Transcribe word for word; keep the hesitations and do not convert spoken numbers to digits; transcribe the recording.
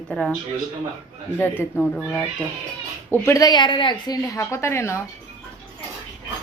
ಈ ಥರ ಇದಾಗ್ತೈತೆ ನೋಡ್ರಿ ಹುಳ. ಉಪ್ಪಿಟ್ದಾಗ ಯಾರ್ಯಾರು ಅಗಸಿ ಹಿಂಡಿ ಹಾಕೋತಾರೇನೋ?